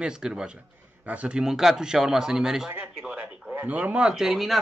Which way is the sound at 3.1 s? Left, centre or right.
Right.